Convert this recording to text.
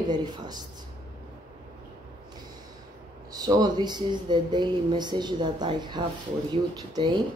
Very fast. So this is the daily message that I have for you today.